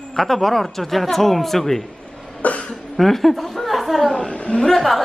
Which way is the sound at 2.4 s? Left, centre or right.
Left.